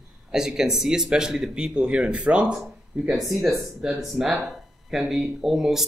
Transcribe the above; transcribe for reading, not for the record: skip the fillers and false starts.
As you can see, especially the people here in front, you can see that this map can be almost